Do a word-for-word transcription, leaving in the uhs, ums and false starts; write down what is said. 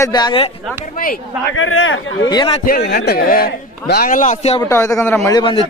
Bag ಏನಾತ್ ಹೇಳಿ ನೆಟ್ಟಗೆ. Bag ಎಲ್ಲ ಹಸಿ ಆಗ್ಬಿಟ್ಟಾವ, ಯಾಕಂದ್ರ ಮಳಿ ಬಂದಿತ್ತು.